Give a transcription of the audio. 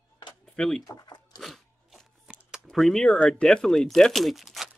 Philly. Premier are definitely, definitely.